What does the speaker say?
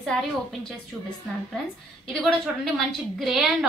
Sari open చేసి చూపిస్తున్నాను friends. ఇది కూడా చూడండి, మంచి గ్రే అండ్